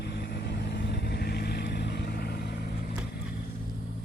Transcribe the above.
(no speech)